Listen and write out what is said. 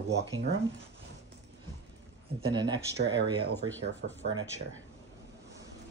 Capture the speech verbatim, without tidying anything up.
Walking room, and then an extra area over here for furniture.